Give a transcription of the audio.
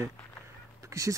तो किसी।